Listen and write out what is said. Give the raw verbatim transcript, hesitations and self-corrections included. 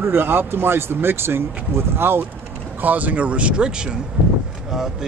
Order to optimize the mixing without causing a restriction, uh, they